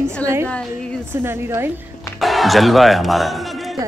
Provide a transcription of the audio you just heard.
Sonali Royal. जलवा है हमारा।